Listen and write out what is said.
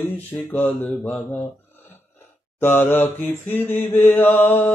শিকল ভাঙা, তারা কি ফিরিবে আর?